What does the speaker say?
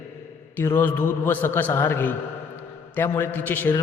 ती रोज दूध व सकस आहार घेई. त्यामुळे तिचे शरीर.